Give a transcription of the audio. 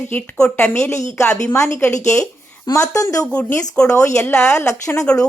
Hit ಕೊಟ್ಟ ಮೇಲೆ ಈಗ ಅಭಿಮಾನಿಗಳಿಗೆ ಮತ್ತೊಂದು ಗುಡ್ ನ್ಯೂಸ್ ಕೊಡೋ ಎಲ್ಲ ಲಕ್ಷಣಗಳು.